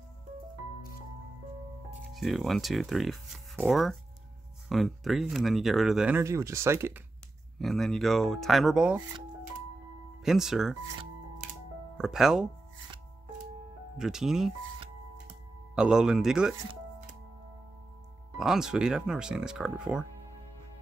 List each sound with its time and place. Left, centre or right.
2.0 s speech: centre
10.2 s speech: centre
12.0 s speech: centre
13.9 s speech: centre
15.7 s speech: centre
18.4 s speech: centre